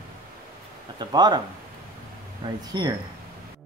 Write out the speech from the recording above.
At the bottom, right here.